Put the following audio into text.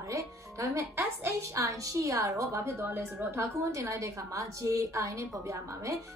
တယ်ဒါပေမဲ့ SHI ရှိရတော့ဘာဖြစ်သွားလဲဆိုတော့ဒါခွန်းတင်လိုက်တဲ့အခါမှာ JI နဲ့ဖော်ပြမှာမယ်။